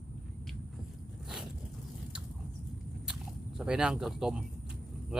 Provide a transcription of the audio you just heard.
สไปนางเกือกตม